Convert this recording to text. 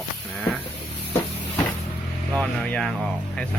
นะ ล่อแนวยางออกให้ส